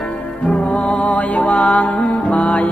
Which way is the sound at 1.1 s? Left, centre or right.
Left.